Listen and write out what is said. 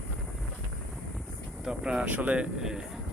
তো আপনারা আসলে।